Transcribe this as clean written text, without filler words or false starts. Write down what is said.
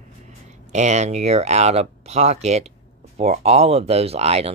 And you're out of pocket for all of those items.